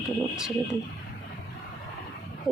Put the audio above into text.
রোদ ছেড়ে দিই।